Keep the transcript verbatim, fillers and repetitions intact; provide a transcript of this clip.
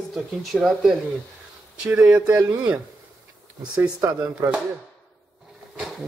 Tô aqui em tirar a telinha. Tirei a telinha. Não sei se está dando para ver.